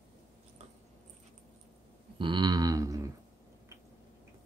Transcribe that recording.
Mmm.